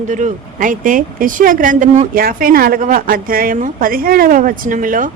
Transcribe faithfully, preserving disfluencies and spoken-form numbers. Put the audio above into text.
అయితే యెషయా గ్రంథము యాభై నాలుగవ అధ్యాయము పదిహేడవ వచనములో.